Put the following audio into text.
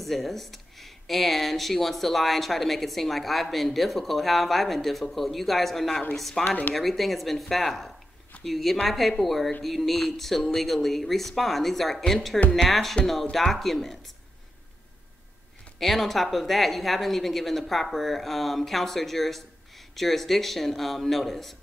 Exist. And she wants to lie and try to make it seem like I've been difficult. How have I been difficult? You guys are not responding. Everything has been filed. You get my paperwork, you need to legally respond. These are international documents. And on top of that, you haven't even given the proper consular jurisdiction notice.